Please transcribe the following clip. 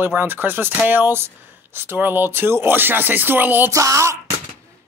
Brown's Christmas Tales, Stuart Little 2, or should I say Stuart Little 2?